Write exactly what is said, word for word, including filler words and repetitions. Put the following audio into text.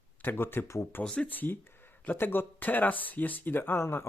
tego typu pozycji, dlatego teraz jest idealna.